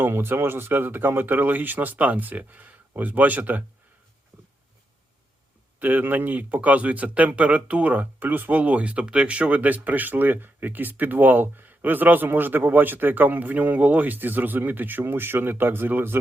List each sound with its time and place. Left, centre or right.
0.0 s speech: right
5.8 s speech: right